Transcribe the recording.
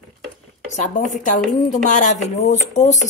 O sabão fica lindo, maravilhoso,